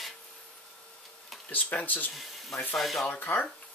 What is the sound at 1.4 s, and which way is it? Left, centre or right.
Speech, left.